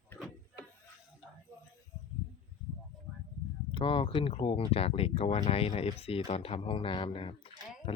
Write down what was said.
ก็ขึ้นโครงจากเหล็กกาวไนท์นะ FC ตอนทำห้องน้ำนะครับ